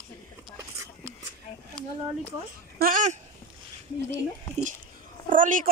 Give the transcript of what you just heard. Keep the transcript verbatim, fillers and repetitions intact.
Tanggal likur. Heeh. Minggu. Rolikur.